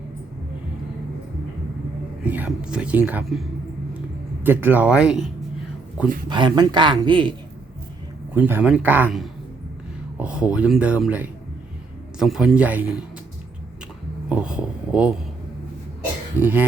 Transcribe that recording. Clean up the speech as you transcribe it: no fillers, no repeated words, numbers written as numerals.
นี่ครับสวยจริงครับ700คุณแผนมันกลางพี่ คุณแผนมันกลาง โอ้โหเดิมๆเลย ทรงพลใหญ่เนี่ย โอ้โห นี่ฮะ